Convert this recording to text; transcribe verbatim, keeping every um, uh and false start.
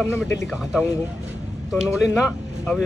हमने मैं दिल्ली कहाँ आऊँगा, तो उन्होंने बोली ना अब।